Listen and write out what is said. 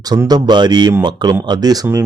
സ്വന്തം ഭാര്യയും മക്കളും അതേസമയം.